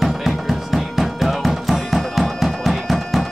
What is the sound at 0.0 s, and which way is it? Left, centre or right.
Music, centre.